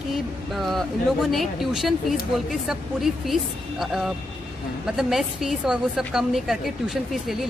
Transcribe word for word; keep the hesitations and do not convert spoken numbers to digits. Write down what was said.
कि इन लोगों ने ट्यूशन फीस बोल के सब पूरी फीस, मतलब मेस फीस और वो सब कम नहीं करके ट्यूशन फीस ले ली।